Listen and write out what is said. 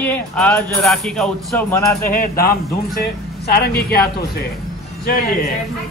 आज राखी का उत्सव मनाते हैं धाम धूम से, सारंगी के हाथों से। चलिए।